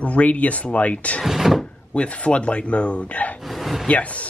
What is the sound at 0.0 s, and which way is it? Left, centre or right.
A man's voice, left.